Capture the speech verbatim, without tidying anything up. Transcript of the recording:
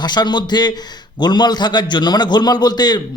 ভাষার মধ্যে গোলমাল থাকার জন্য, মানে গোলমাল বলতে।